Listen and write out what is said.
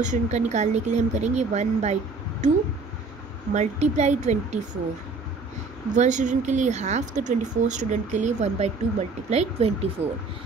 Student का निकालने के लिए हम करेंगे 1/2 मल्टीप्लाई 24। 1 स्टूडेंट के लिए हाफ, तो 24 स्टूडेंट के लिए 1/2 मल्टीप्लाई 24।